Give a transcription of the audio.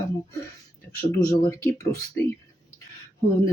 Так що дуже легкий, простий. Головне.